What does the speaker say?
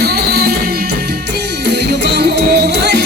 จื้ออยู่บ่หัวใ